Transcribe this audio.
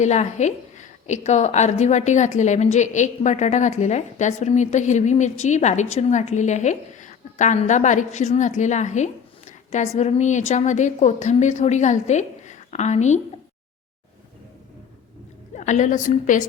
आहे. एक अर्धी वाटी घातलेला आहे, म्हणजे एक बटाटा घातलेला आहे. त्याचबरोबर मी इथं हिरवी मिरची बारीक चिरून घातलेली आहे, कांदा बारीक चिरून घातलेला आहे. त्याचबरोबर मी याच्यामध्ये कोथिंबीर थोडी घालते आणि आलं लसूण पेस्ट.